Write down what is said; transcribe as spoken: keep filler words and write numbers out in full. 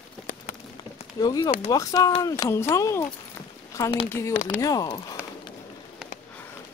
여기가 무학산 정상으로 가는 길이거든요.